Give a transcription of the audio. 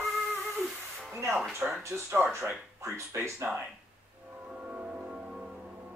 We now return to Star Trek Creep Space Nine.